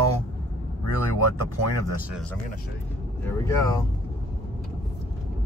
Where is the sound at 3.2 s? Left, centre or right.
Centre.